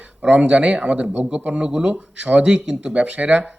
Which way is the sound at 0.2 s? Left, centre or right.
Right.